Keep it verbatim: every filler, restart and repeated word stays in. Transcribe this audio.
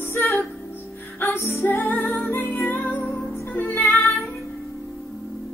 Circles, I'm selling out tonight.